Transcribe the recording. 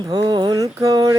ভুল করে।